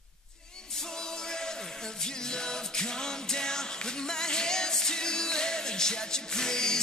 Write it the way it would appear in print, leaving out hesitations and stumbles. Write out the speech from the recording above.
Forever of your love come down with my hands to heaven, shout your praise.